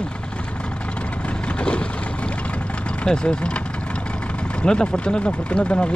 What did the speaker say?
Eso, eso. No tan fuerte, no tan fuerte, no tan.